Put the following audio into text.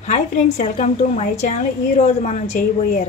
Hi friends, welcome to my channel. ఈరోజు మనం చేయబోయే